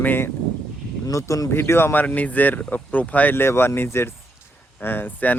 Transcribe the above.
আমি নতুন ভিডিও আমার নিজের প্রোফাইলে বা নিজের চ্যানেল।